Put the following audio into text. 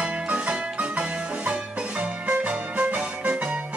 (no speech)